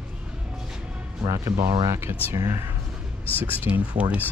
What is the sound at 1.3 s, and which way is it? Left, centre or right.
Speech, right.